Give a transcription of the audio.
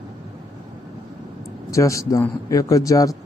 Jasdan 1000.